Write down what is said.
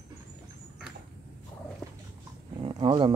Đó là.